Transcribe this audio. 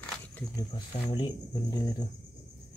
Kita boleh pasang balik benda tu.